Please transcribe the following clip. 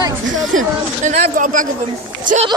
And I've got a bag of them.